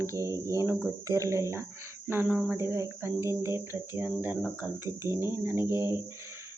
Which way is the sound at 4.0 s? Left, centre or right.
Right.